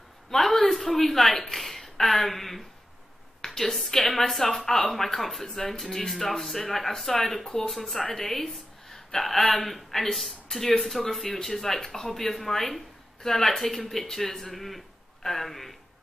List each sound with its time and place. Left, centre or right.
0.3 s speech: centre
7.4 s a woman's voice: centre